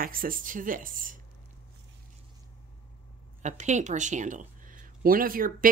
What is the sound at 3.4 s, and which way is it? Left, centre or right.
Speech, right.